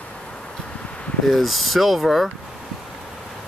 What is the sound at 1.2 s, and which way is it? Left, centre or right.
Speech, centre.